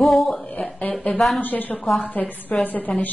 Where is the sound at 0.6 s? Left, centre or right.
Left.